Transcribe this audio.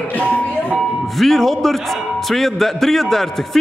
433.